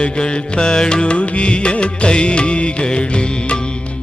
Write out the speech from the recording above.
തഴുകിയ കൈകളിൽ.